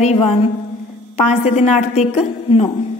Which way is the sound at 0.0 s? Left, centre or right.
Left.